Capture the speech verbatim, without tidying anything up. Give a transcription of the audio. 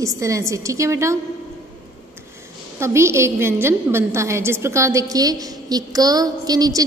इस तरह से, ठीक है बेटा, तभी एक व्यंजन बनता है। जिस प्रकार देखिए ये क के नीचे।